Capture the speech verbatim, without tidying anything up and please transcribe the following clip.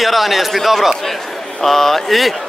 Jarane, jes mi dobro? A, i?